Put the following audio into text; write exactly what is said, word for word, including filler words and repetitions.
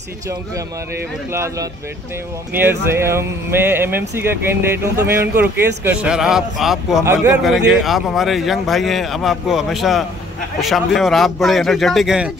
इसी चौक पे हमारे वकला हज़रात बैठते हैं, वो हम नियर से हैं। हम मैं एमएमसी का कैंडिडेट हूँ, तो मैं उनको रिक्वेस्ट कर सर आप आपको हम welcome करेंगे। आप हमारे यंग भाई हैं, हम आपको हमेशा खुशामदीद और आप बड़े एनर्जेटिक हैं।